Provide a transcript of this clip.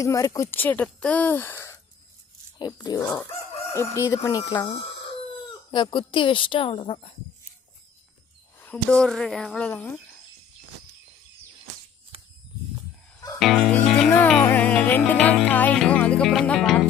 இது மாதிரி குச்சி எடுத்து எப்படியோ இப்படி இது பண்ணிக்கலாம். இங்கே குத்தி வச்சுட்டு அவ்வளோதான், டோர் அவ்வளோதான். இது இன்னும் 2 நாள் காயணும், அதுக்கப்புறம் தான்.